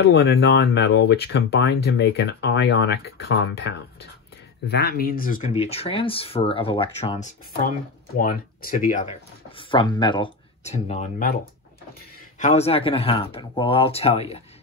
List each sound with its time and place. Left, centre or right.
0.0 s speech: left
9.6 s speech: centre
12.4 s speech: left